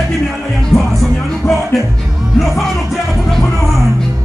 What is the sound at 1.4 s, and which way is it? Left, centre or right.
Music, left.